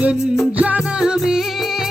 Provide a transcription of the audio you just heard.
என் ஜனமே.